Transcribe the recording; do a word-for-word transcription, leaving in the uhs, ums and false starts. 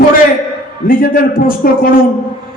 করে নিজেদের প্রশ্ন করুন।